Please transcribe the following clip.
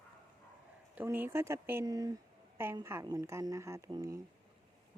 ตรงนี้ก็จะเป็นแปลงผักเหมือนกันนะคะ ตรงนี้